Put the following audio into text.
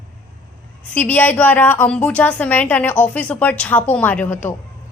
CBI દ્વારા Ambuja cement અને office ઉપર છાપો માર્યો હતો.